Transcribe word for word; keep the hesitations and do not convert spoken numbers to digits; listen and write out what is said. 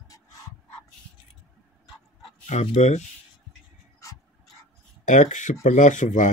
अब x plus Y.